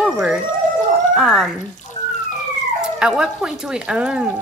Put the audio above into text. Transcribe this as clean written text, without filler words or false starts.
Forward, at what point do we own